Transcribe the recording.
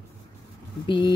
B.